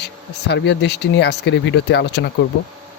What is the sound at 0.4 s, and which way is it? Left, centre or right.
Speech, left.